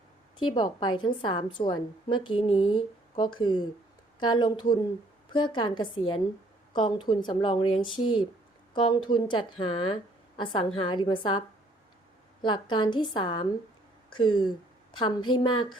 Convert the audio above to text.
ที่บอกไปทั้ง 3 ส่วนเมื่อกี้นี้ก็คือ การลงทุนเพื่อการเกษียณ กองทุนสำรองเลี้ยงชีพ กองทุนจัดหาอสังหาริมทรัพย์ หลักการที่ 3 คือทำให้มาก